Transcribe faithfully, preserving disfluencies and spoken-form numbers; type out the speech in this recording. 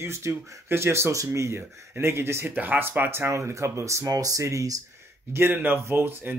Used to, because you have social media and they can just hit the hotspot towns in a couple of small cities, get enough votes, and